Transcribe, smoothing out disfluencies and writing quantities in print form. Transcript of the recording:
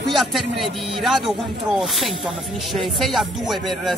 Qui al termine di Rado contro Stanton finisce 6-2 per